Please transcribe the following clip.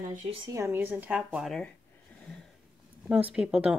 And as you see, I'm using tap water. Most people don't